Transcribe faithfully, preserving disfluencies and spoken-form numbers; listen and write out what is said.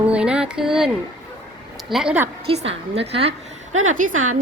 เงยหน้าขึ้น และระดับที่ สาม นะคะ ระดับที่ สาม